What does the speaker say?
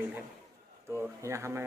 है। तो यहाँ हमें।